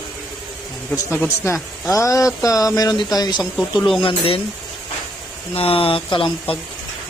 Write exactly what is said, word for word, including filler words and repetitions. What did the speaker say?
Goods na goods na. At uh, meron din tayo isang tutulungan din na kalampag.